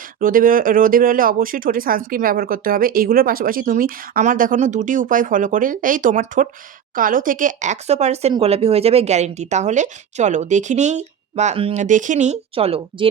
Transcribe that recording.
রোদে বেরোলে অবশ্যই ঠোঁটে সানস্ক্রিন ব্যবহার করতে হবে। এগুলোর পাশাপাশি তুমি আমার দেখানো দুটি উপায় ফলো করে এই তোমার ঠোঁট কালো থেকে 100% গোলাপি হয়ে যাবে, গ্যারেন্টি। তাহলে চলো দেখে নিই বা দেখে নিই চলো।